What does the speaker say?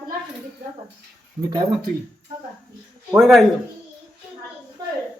लाटून घेतलं का? मी काय म्हणतोय? हो का? होय काय? कळलं.